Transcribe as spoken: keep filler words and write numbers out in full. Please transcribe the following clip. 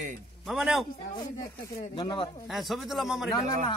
মামা নাও। ধন্যবাদ। হ্যাঁ, ছবি তোলা মামার। না না না।